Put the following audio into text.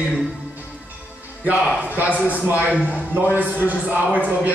Ja, das ist mein neues, frisches Arbeitsobjekt.